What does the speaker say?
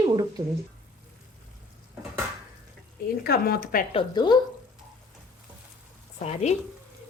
ఉడుకుతుంది. ఇంకా మూత పెట్టొద్దు. సారీ.